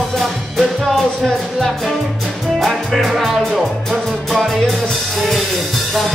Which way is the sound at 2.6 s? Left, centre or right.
Centre.